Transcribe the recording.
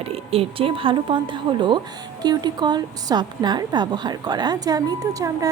এর চেয়ে ভালো পন্থা হলো কিউটিকল সফটনার ব্যবহার করা, যা মৃত চামড়া।